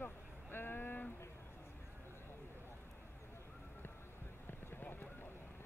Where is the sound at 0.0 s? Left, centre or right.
Left.